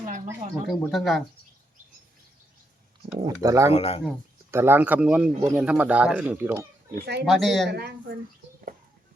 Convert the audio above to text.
ล่างเนาะพ่อเนาะ ทั้งบนทั้งล่าง โอ้ตาราง ล่าง ตารางคำนวณบ่แม่นธรรมดาเด้อนี่พี่น้อง ใส่ บัดนี้ ตารางเพิ่น